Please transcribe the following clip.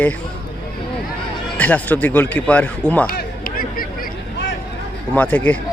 Last of the goalkeeper Uma, Uma থেকে।